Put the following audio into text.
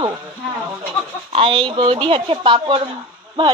আর এই বৌদি হচ্ছে পাঁপড়।